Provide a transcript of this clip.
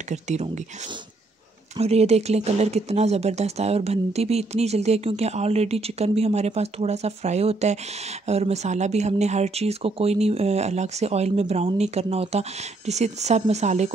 करती रहूँगी। और ये देख लें कलर कितना ज़बरदस्त आया और बनती भी इतनी जल्दी है क्योंकि ऑलरेडी चिकन भी हमारे पास थोड़ा सा फ्राई होता है और मसाला भी हमने हर चीज़ को कोई नहीं अलग से ऑयल में ब्राउन नहीं करना होता, जिसे सब मसाले को।